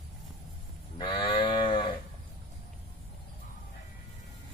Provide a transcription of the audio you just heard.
(no speech)